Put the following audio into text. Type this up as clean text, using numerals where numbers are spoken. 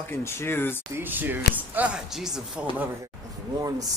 Fucking shoes. These shoes. Ah, jeez, I'm falling over here. I've worn.